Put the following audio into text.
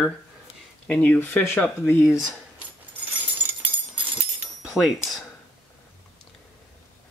And you fish up these plates.